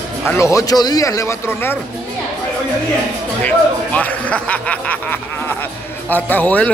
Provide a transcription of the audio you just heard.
A los 8 días le va a tronar. Hasta Joel.